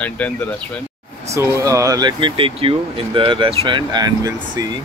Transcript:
Enter in the restaurant. So let me take you in the restaurant and we'll see.